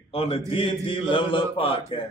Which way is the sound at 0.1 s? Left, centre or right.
Left.